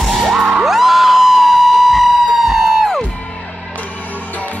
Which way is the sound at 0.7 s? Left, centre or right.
Centre.